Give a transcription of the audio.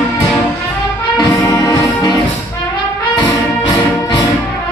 (no speech)